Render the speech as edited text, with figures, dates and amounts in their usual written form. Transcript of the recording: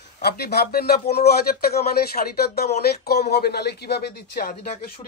আপনি ভাববেন না 15,000 টাকা মানে শাড়িটার দাম অনেক কম হবে, নালে কিভাবে দিচ্ছে আদি ঢাকেশ্বরী।